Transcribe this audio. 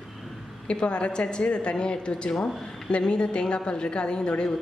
இப்போ அரைச்சாச்சு, இதை தனியாக எடுத்து வச்சுருவோம். இந்த மீதம் தேங்காய் பால் இருக்குது, அதையும் இதோடய.